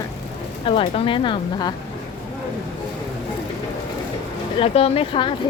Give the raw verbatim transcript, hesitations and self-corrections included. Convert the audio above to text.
อร่อยต้องแนะนำนะคะ แล้วก็แม่ค้าอัธ